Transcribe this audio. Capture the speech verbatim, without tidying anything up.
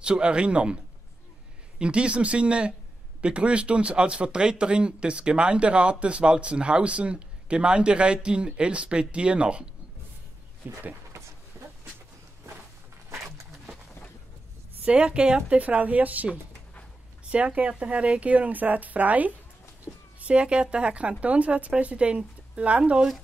Zu erinnern. In diesem Sinne begrüßt uns als Vertreterin des Gemeinderates Walzenhausen Gemeinderätin Elsbeth Diener. Bitte. Sehr geehrte Frau Hirschi, sehr geehrter Herr Regierungsrat Frei, sehr geehrter Herr Kantonsratspräsident Landolt,